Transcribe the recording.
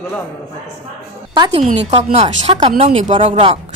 Patimungni kokno sakam nokni borokrok.